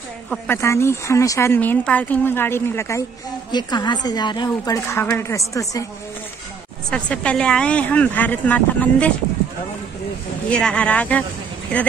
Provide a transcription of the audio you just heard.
और पता नहीं हमने शायद मेन पार्किंग में गाड़ी नहीं लगाई, ये कहाँ से जा रहे हैं ऊबड़ खाबड़ रास्तों से। सबसे पहले आए हैं हम भारत माता मंदिर। ये रहा राघव। इधर।